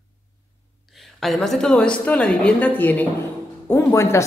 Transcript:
Además de todo esto, la vivienda tiene un buen trasero.